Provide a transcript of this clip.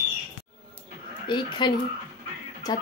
এইখানে।